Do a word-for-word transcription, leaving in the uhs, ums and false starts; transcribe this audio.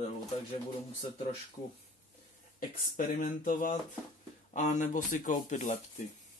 Takže budu muset trošku experimentovat a nebo si koupit lepty.